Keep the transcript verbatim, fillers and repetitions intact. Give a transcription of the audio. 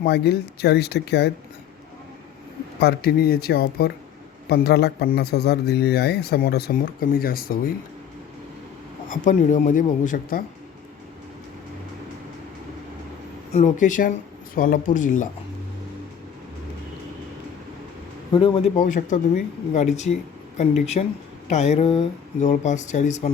मागील चाळीस टक्के आहेत. पार्टीने याची ऑफर पंधरा लाख पन्नास हजार दिलेली आहे. समोरासमोर कमी जास्त होईल. आपण व्हिडिओमध्ये बघू शकता. लोकेशन सोलापूर जिल्हा. व्हिडिओमध्ये पाहू शकता तुम्ही गाडीची कंडिशन. टायर जवळपास चाळीस पन्नास.